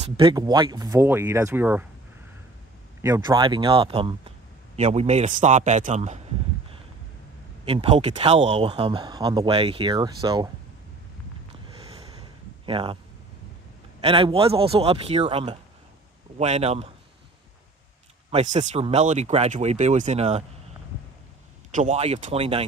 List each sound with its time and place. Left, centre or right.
0.0 s speech: centre
3.0 s speech: centre
7.6 s speech: right
12.6 s speech: right
14.0 s speech: right
18.3 s speech: right
21.7 s speech: right